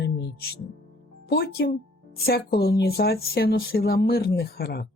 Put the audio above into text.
Динамічним. Потім ця колонізація носила мирний характер.